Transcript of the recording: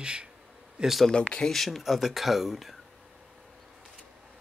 Is the location of the code.